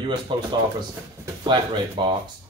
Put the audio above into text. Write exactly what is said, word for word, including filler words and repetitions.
U S Post Office flat rate box.